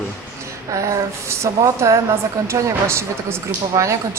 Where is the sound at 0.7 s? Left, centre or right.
Right.